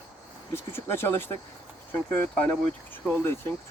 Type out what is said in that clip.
Biz küçükle çalıştık. Çünkü tane boyutu küçük olduğu için küçük.